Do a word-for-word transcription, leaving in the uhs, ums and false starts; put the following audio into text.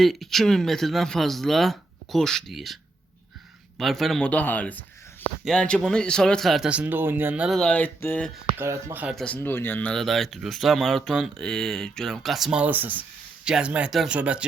iki min metrdən fazla koş deyir. Warfare modu hariç. Yəni ki, bunu Sovet xəritəsində oynayanlara da aiddir, qaraltma xəritəsində oynayanlara da aiddir dostlar. Maraton e, görəm qaçmalısınız. Gəzməkdən söhbət.